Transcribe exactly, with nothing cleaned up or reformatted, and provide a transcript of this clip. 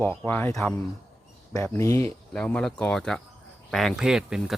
บอกว่าให้ทำ แบบนี้แล้วมะละกอจะแปลงเพศเป็นกระ